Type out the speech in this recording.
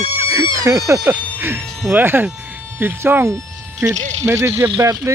แว่ผิดช่องผิดไม่ได้เสียบแบตเลย